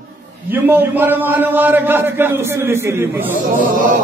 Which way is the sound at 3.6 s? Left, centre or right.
Right.